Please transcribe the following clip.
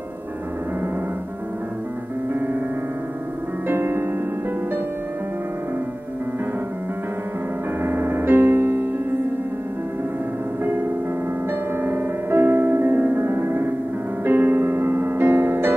(no speech)